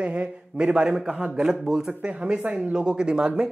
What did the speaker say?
हैं, मेरे बारे में कहाँ गलत बोल सकते हैं, हमेशा इन लोगों के दिमाग में।